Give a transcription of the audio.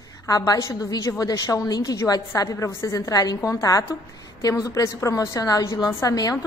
Abaixo do vídeo eu vou deixar um link de WhatsApp para vocês entrarem em contato. Temos o preço promocional de lançamento.